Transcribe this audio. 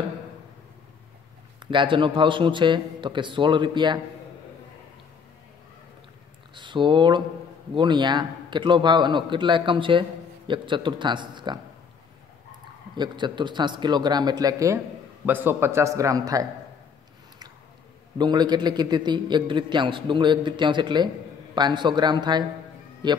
ગાજરનો ભાવ શું છે? તો કે 16 રૂપિયા. 16 ગુણ્યા કેટલો ભાવ, એનો કેટલા એકમ છે? એક ચતુર્થાંશ, એક ચતુર્થાંશ કિલોગ્રામ એટલે કે 250 ગ્રામ થાય. ડુંગળી કેટલી કીધી હતી? એક દ્વિતીયાંશ. ડુંગળી એક દ્વિતીયાંશ એટલે 500 ગ્રામ થાય. એ.